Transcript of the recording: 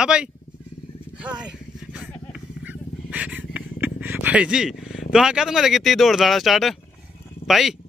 हां भाई। हाय। भाई जी, तुहां कदूं ते कीती दौड़ लाना स्टार्ट? भाई।